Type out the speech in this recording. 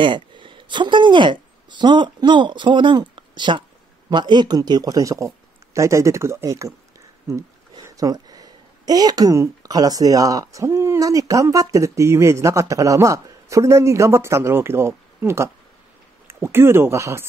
そんなにね、その相談者、まあ、A 君っていうことにしとこう。大体出てくる A 君。うん。その、A 君からすれば、そんなに頑張ってるっていうイメージなかったから、まあ、それなりに頑張ってたんだろうけど、なんか、お給料が発